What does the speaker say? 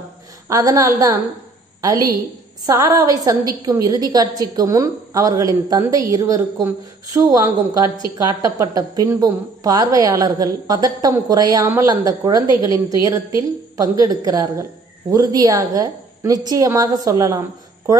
அதனால்தான் அலி சாராவை சந்திக்கும் இறுதி காட்சிக்கு முன் அவர்களின் தந்தை இருவருக்கும் ஷூ வாங்கும் காட்சி காட்டப்பட்ட பின்பும் பார்வையாளர்கள் பதட்டம் குறையாமல் அந்த குழந்தைகளின் துயரத்தில் பங்கெடுக்கிறார்கள். உறுதியாக நிச்சயமாக சொல்லலாம்.